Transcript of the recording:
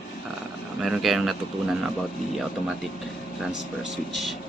Meron kayong natutunan about the automatic transfer switch.